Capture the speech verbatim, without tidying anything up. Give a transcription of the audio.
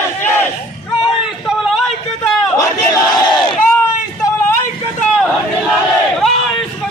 క్రైస్తవుల ఐక్యత, క్రైస్తవుల ఐక్యత. క్రైస్తవ.